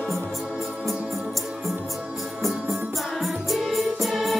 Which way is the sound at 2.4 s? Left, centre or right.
Centre.